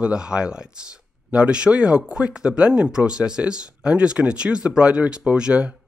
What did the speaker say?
The highlights. Now to show you how quick the blending process is, I'm just going to choose the brighter exposure,